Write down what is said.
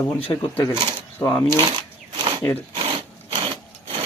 Bonsai করতে গেলে। তো আমিও এর।